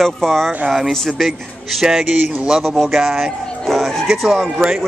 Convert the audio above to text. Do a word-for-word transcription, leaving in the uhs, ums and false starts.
So far, um, he's a big, shaggy, lovable guy. Uh, he gets along great with